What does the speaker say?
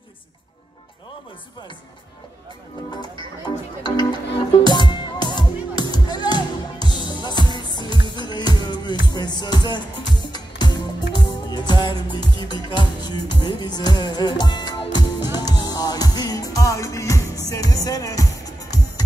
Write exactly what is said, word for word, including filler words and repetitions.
Tamam mı? Süpersin. Nasıl sığdırayım üç beş söze? Yeter mi ki birkaç cümle bize? Ay değil, ay değil, sene sene.